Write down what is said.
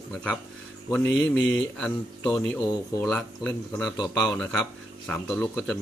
นะครับ วันนี้มีอันโตนิโอโคลักเล่นเป็นหน้าตัวเป้านะครับ3ตัวลุกก็จะ